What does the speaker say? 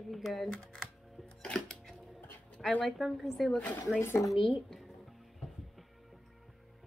Be good. I like them because they look nice and neat.